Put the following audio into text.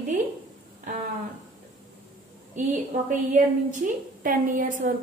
ఇది ఈ ఒక ఇయర్ నుంచి 10 ఇయర్స్ వరకు.